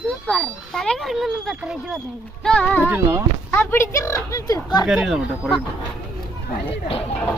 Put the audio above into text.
Super. തല കറങ്ങുന്നു പത്രേജ് പറഞ്ഞു. പിടിച്ചിരുന്നോ? ആ, പിടിച്ചിട്ട്. കയറി നോക്കട്ടെ പുറകിട്ട്.